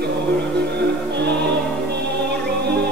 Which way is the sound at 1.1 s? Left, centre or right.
Right.